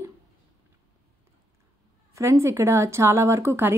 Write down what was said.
friends, ఇక్కడ చాలా వరకు కర్రీ